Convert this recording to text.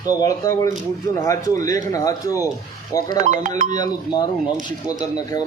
તો વળતા વળીને પૂછજો ને હાચો લેખ ને હાચો ઓકડા ન મેળવી આલું તો મારું નામ શીખોતર ન કહેવાય.